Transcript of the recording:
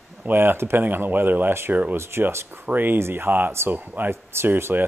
Well, depending on the weather, last year it was just crazy hot. So I